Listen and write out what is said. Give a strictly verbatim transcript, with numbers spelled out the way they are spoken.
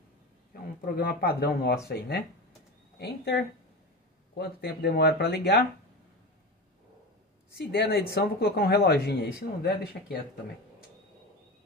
É um programa padrão nosso aí, né? Enter. Quanto tempo demora para ligar? Se der na edição, vou colocar um reloginho aí. Se não der, deixa quieto também.